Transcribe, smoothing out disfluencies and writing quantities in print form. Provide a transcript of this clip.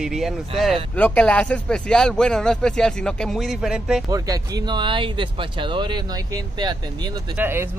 Dirían ustedes. Lo que la hace especial, bueno, no especial, sino que muy diferente. Porque aquí no hay despachadores, no hay gente atendiéndote. Es